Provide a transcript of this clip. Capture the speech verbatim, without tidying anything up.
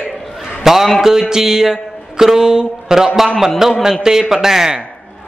ព្រះអង្គគឺជាគ្រូរបស់មនុស្សនិងទេវតា។